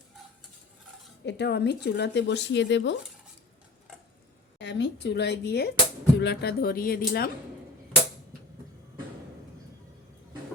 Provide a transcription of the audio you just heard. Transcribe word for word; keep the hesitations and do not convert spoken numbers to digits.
এটাও আমি চুলাতে বসিয়ে দেব। আমি চুলায় দিয়ে চুলাটা ধরিয়ে দিলাম।